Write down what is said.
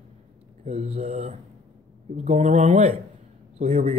because it was going the wrong way. So here we